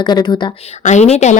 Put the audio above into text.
करत होता. आईने त्याला.